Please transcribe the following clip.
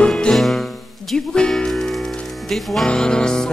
Du bruit, des voix dans son